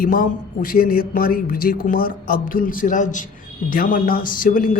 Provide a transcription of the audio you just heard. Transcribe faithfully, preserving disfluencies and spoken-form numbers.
Imam Hussain ಏತ್ಮಾರಿ, Vijay Kumar, Abdul Siraj, Dyamanna, Shivalinga.